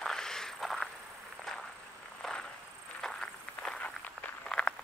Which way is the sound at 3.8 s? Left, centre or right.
Left.